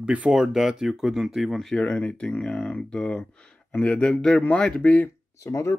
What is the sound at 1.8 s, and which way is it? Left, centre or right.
Speech, left.